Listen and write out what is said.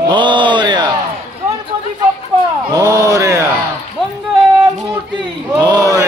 Morya. Ganpati Bappa Morya. Mangal Murti Morya.